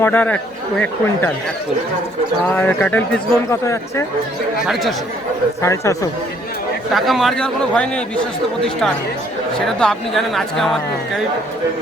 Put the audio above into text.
Order এক quintal. আর cattle fish বোন কত যাচ্ছে? 650। 650। টাকা মার যাওয়ার কোনো ভয় নেই, বিশ্বস্ত প্রতিষ্ঠান, সেটা তো আপনি জানেন। আজকে আমার ক্যারি।